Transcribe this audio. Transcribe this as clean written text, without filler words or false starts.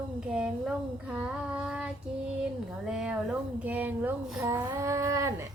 งแข้งลงขา กินข้าวแล้วลงแข้งลงขา น่ะ